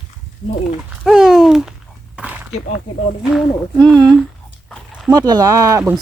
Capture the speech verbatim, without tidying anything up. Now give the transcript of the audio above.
โน่ เออ เก็บเอาเก็บเอาลูกเนื้อหนู อืมหมดและล่ะเบิ่ง